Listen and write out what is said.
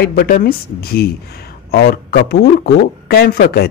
Butter means घी, और कपूर को camphor कहते।